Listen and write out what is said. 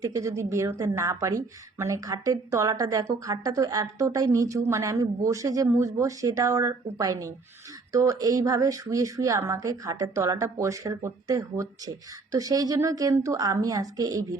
থেকে যদি বেরোতে না পারি, মানে খাটের তলাটা দেখো, খাটটা তো এতটাই নিচু, মানে আমি বসে যে মুছবো সেটা ওর উপায় নেই। তো এইভাবে শুয়ে শুয়ে আমাকে খাটের তলাটা পরিষ্কার করতে হচ্ছে। তো সেই জন্য কিন্তু আমি আজকে এই।